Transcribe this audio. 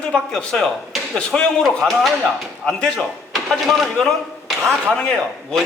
밖에 없어요. 근데 소형으로 가능하느냐? 안 되죠. 하지만 이거는 다 가능해요.